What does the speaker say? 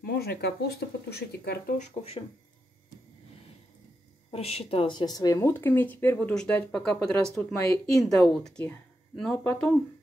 Можно и капусту потушить, и картошку. В общем, рассчиталась я своими утками. Теперь буду ждать, пока подрастут мои индоутки. Но потом.